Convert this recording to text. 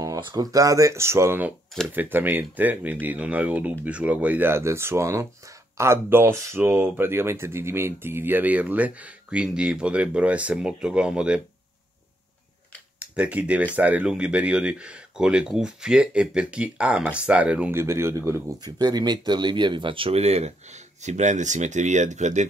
Ascoltate, suonano perfettamente, quindi non avevo dubbi sulla qualità del suono. Addosso praticamente ti dimentichi di averle, quindi potrebbero essere molto comode per chi deve stare lunghi periodi con le cuffie e per chi ama stare lunghi periodi con le cuffie. Per rimetterle via vi faccio vedere, si prende e si mette via, qui dentro.